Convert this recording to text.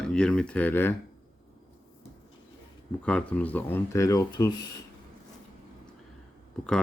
20 TL. Bu kartımız da 10 TL 30. Bu kart.